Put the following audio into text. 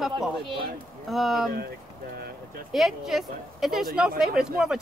Puffball. There's no flavor. It's more of a